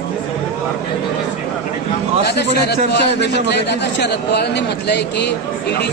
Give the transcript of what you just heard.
अशी पण एक चर्चा आहे त्याच्यामध्ये. दादा, शरद पवारांनी म्हटलंय की ईडी.